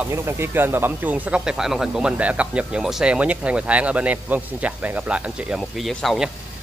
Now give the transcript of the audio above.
Nhấn nút đăng ký kênh và bấm chuông sát góc tay phải màn hình của mình để cập nhật những mẫu xe mới nhất theo ngày tháng ở bên em. Vâng, xin chào và hẹn gặp lại anh chị ở một video sau nhé.